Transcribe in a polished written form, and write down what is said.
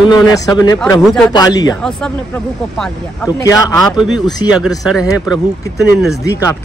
उन्होंने सबने प्रभु को पा लिया। और सबने प्रभु को पा लिया। तो क्या आप भी उसी अग्रसर हैं? प्रभु कितने नजदीक आपके।